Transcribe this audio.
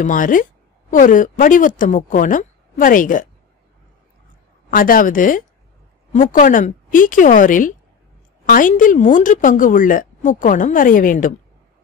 மாறு ஒரு வடிவொத்த முக்கோணம் வரைக. அதாவது முக்கோணம் PQR இல் 5இல் 3 பங்கு உள்ள முக்கோணம் வரைய வேண்டும்.